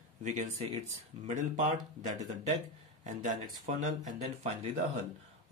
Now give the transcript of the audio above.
We can say its middle part, that is the deck, and then its funnel, and then finally the hull.